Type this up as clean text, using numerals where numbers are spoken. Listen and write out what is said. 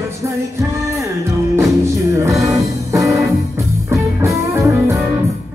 ใครแค่ต้องเชื่อ